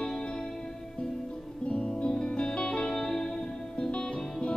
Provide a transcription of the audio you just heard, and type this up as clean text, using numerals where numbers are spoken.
(no speech)